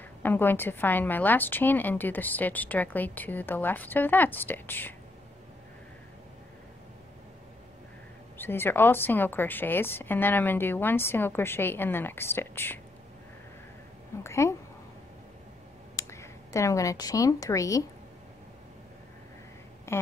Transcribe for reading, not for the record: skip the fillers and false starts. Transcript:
I'm going to find my last chain and do the stitch directly to the left of that stitch. So these are all single crochets, and then I'm going to do one single crochet in the next stitch. Okay. Then I'm going to chain 3.